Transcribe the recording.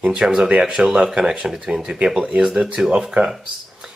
In terms of the actual love connection between two people is the Two of Cups.